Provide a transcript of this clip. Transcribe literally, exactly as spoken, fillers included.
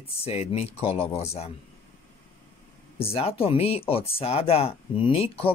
Sedmi kolovoza. Zato mi od sada nikoga